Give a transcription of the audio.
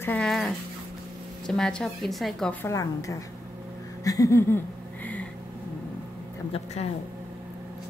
ค่ะ จะมาชอบกินไส้กรอกฝรั่งค่ะ ทำกับข้าว